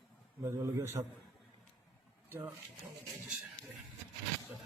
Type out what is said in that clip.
বাজে হলো গিয়ে 7টা।